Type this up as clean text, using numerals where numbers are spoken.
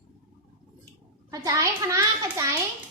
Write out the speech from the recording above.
เข้าใจ๋คณะ เข้าใจ๋